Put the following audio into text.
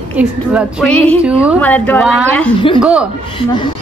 ल, 3, 2, 1, go.